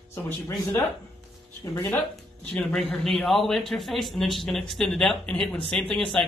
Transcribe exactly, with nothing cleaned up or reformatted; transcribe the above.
So when she brings it up, she's gonna bring it up. She's gonna bring her knee all the way up to her face, and then she's gonna extend it out and hit with the same thing as side.